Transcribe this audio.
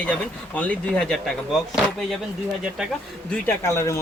যাবেন অনলি 2000 টাকা। বক্স সহ পেয়ে যাবেন 2000 টাকা, দুইটা কালারের।